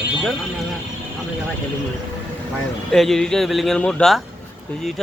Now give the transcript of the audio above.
বুঝলেন? এই যে ইটের বিল্ডিংয়ের মধ্যে, এই যে।